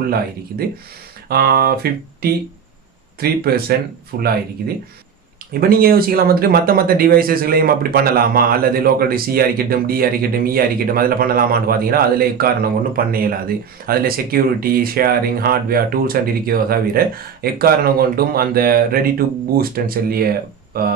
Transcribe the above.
ஃபுல்லாக இருக்குது, 53% ஃபுல்லாக இருக்குது. இப்போ நீங்கள் யோசிக்கலாம் வந்துட்டு மற்ற மற்ற டிவைசஸ்களையும் அப்படி பண்ணலாமா, அல்லது லோக்கல் சிஆ இருக்கட்டும், டிஆ இருக்கட்டும், இஆ இருக்கட்டும், அதில் பண்ணலாமான்னு பார்த்தீங்கன்னா அதில் எக்காரணம் கொண்டும் பண்ண இயலாது. அதில் security, sharing, hardware, tools and இருக்கிறதோ தவிர எக்காரணம் கொண்டும் அந்த ரெடி டு பூஸ்ட்னு சொல்லிய.